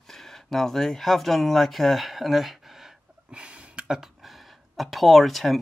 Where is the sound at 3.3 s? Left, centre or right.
Centre.